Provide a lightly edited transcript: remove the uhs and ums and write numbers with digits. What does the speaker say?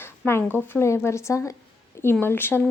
Mango फ्लेवरचा emulsion.